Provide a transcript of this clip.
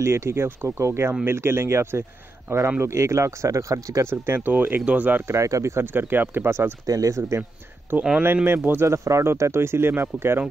लिए, ठीक है। उसको कहो कि हम मिल के लेंगे आपसे। अगर हम लोग 1 लाख खर्च कर सकते हैं तो 1-2 हज़ार किराए का भी खर्च करके आपके पास आ सकते हैं, ले सकते हैं। तो ऑनलाइन में बहुत ज़्यादा फ्रॉड होता है, तो इसीलिए मैं आपको कह रहा हूँ।